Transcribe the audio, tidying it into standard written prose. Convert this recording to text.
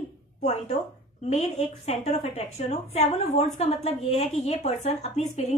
Point हो, main एक centre of attraction हो। Seven of wands का मतलब ये है कि ये पर्सन अपनी फीलिंग।